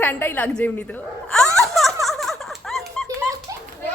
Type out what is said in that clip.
স্যান্টাই লাগছে এমনিতেও।